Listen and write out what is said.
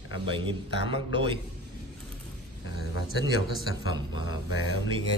7800 mắc đôi và rất nhiều các sản phẩm về âm ly nghe.